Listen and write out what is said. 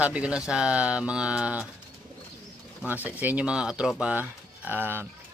Sabi ko lang sa inyo mga katropa,